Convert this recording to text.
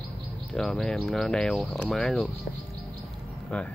Cho mấy em nó đeo thoải mái luôn. Rồi.